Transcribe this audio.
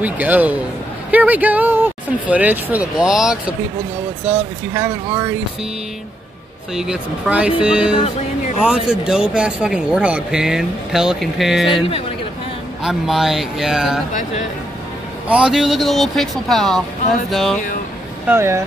We go. Here we go. Some footage for the vlog so people know what's up. If you haven't already seen, so you get some prices. Oh, it's a dope ass fucking warthog pin, pelican pin. You might want to get a pin. I might, yeah. Budget. Oh, dude, look at the little Pixel Pal. Oh, that's dope. Cute. Hell yeah.